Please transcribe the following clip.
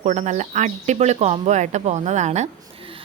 കൂടെ നല്ല അടിപൊളി കോംബോ ആയിട്ട് പോകുന്നതാണ്.